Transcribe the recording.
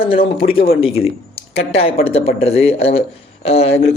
அந்த நோன்பு பிடிக்க வேண்டிக்குது, கட்டாயப்படுத்தப்படுறது. அதை எங்களுக்கு.